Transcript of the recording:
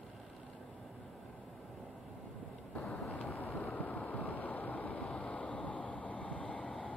(no speech)